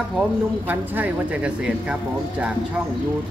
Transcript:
ผมหนุ่มขวัญชัยหัวใจเกษตรครับผมจากช่อง